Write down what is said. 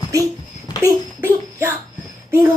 Bing, bing, bing, yeah. Bingo.